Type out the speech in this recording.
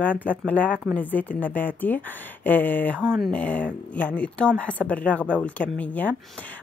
3 ملاعق من الزيت النباتي. هون يعني الثوم حسب الرغبة والكمية.